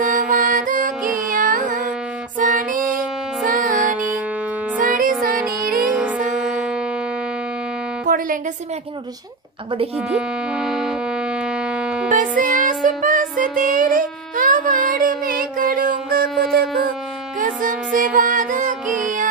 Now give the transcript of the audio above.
वादा किया, সানি সানি সারে সানি রে সা। পরের লাইনটা সেম একই নোটেশন, একবার দেখিয়ে দিই। बस आस पास तेरे आवार में करूंगा खुद को, कसम से वादा किया।